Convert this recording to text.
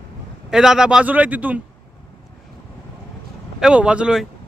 ए दादा, बाजूला आहे तिथून. ए भाऊ, बाजूला आहे.